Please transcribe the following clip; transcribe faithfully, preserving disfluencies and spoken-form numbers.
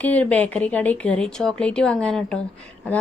ഒരു ബേക്കറി കടയിൽ കയറി ചോക്ലേറ്റ് വാങ്ങാനാട്ടോ. അത്.